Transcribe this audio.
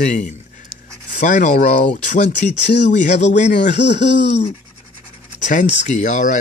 Final row, 22. We have a winner. Hoo-hoo. Tensky. All right,